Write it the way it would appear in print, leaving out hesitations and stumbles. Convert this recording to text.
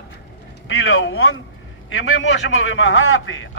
Біля ООН, і ми можемо вимагати.